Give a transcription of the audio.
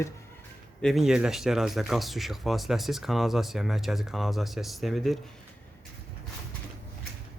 Evin yerləşdiyi ərazidə qaz, su, işıq fasiləsiz, kanalizasiya mərkəzi kanalizasiya sistemidir.